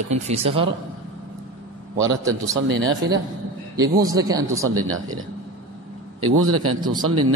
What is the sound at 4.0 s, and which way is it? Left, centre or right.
Speech, centre.